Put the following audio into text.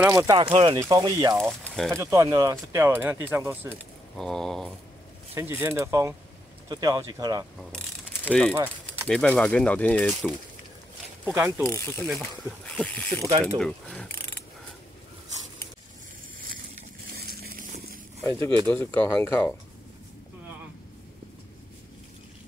那么大颗了，你风一摇，它就断了，就掉了。你看地上都是。哦。前几天的风就掉好几颗了。所以没办法跟老天爷赌。不敢赌，不是没办法赌，是不敢赌。哎，这个也都是高寒靠。对啊。